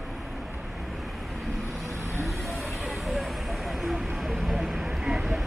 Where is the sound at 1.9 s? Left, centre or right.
Right.